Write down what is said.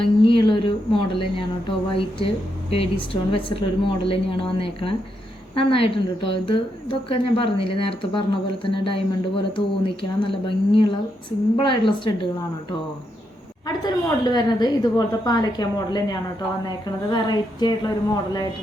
ഭംഗിയുള്ളൊരു മോഡൽ തന്നെയാണ് കേട്ടോ. White AD stone വെച്ചിട്ടുള്ളൊരു മോഡൽ തന്നെയാണ് വന്നേക്കണത്. നന്നായിട്ടുണ്ട് കേട്ടോ. ഇതൊക്കെ ഞാൻ പറഞ്ഞില്ലേ നേരത്തെ പറഞ്ഞ പോലെ തന്നെ ഡയമണ്ട് പോലെ തോന്നിക്കണം നല്ല ഭംഗിയുള്ള സിമ്പിളായിട്ടുള്ള സ്റ്റഡുകളാണ് കേട്ടോ. അടുത്തൊരു മോഡൽ വരുന്നത് ഇതുപോലത്തെ പാലക്ക മോഡൽ തന്നെയാണ് കേട്ടോ വന്നേക്കണത്. വെറൈറ്റി ആയിട്ടുള്ള ഒരു മോഡലായിട്ടുണ്ട്.